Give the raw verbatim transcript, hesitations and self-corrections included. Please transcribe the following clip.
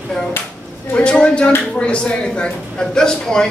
Now, wait till I'm done before you say anything. At this point,